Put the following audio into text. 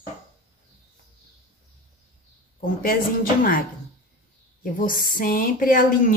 Com um pezinho de máquina. Eu vou sempre alinhando.